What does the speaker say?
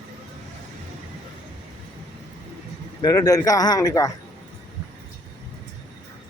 เดี๋ยวเราเดินเข้าห้างดีกว่า